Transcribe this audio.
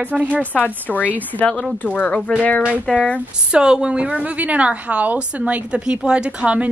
Guys want to hear a sad story? You see that little door over there right there? So when we were moving in our house and like the people had to come and